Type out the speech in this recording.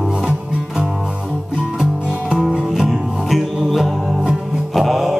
You can lie.